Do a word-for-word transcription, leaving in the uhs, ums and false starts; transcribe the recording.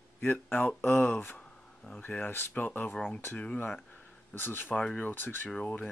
Get out of. Okay, I spelled of wrong too. I, this is five-year-old, six-year-old.